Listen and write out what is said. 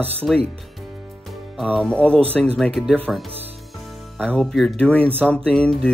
Sleep. All those things make a difference. I hope you're doing something.